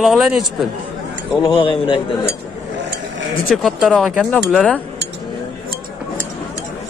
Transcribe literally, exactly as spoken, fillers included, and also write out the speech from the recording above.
Sog'liqlar nechi pul? Sog'liqlar ham o'n ikkidan deyapti. Jicha kattaroq ekanda bular, a?